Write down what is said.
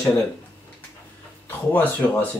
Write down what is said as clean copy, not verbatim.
مثلا 3 sur racine.